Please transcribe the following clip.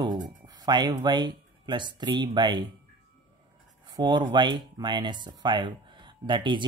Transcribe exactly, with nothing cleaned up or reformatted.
Five y plus three by four y minus five that is.